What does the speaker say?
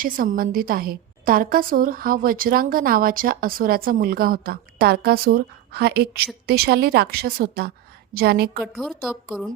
संबंधित आहे. तारकासूर हा वज्रांग नावाच्या असुराचा मुलगा होता. तारकासूर हा एक शक्तिशाली राक्षस होता, ज्याने कठोर तप करून.